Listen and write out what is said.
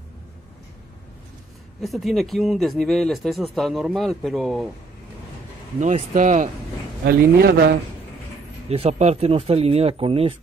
Este tiene aquí un desnivel, eso está normal, pero no está alineada. Esa parte no está alineada con esto.